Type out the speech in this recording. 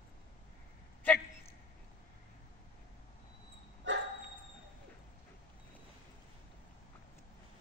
Sit.